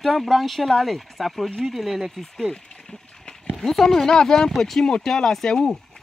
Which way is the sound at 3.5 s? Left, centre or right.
Centre.